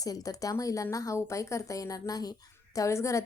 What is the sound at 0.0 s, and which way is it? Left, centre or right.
A woman's voice, left.